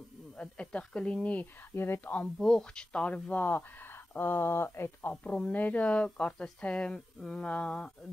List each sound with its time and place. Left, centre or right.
0.4 s speech: centre
1.7 s speech: left
2.3 s speech: centre; by 5.1 s left
5.1 s speech: centre